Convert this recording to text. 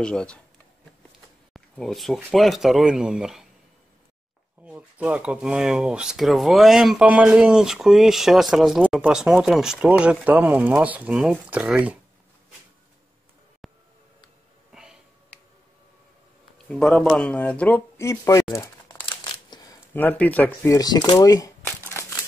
Лежать. Вот сухпай второй номер. Вот так вот мы его вскрываем помаленечку и сейчас разложим, посмотрим, что же там у нас внутри. Барабанная дробь и поехали. Напиток персиковый.